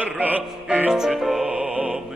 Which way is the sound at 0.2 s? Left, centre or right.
Right.